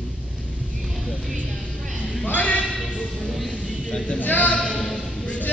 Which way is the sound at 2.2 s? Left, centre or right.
Left.